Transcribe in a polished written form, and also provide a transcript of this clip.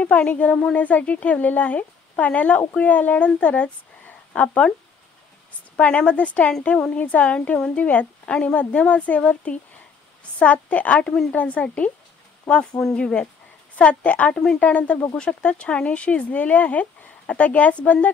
पाणी गरम होण्यासाठी ठेवलेलं आहे. पाण्याला उकळी आल्यानंतरच आपण पाण्यामध्ये स्टँड ठेवून ही चाळण ठेवून देऊयात आणि मध्यम आचेवरती 7 ते 8 मिनिटांसाठी वाफवून घेऊयात. 7 ते 8 मिनिटांनंतर बघू शकता छान हे शिजलेले आहेत. आता गॅस बंद.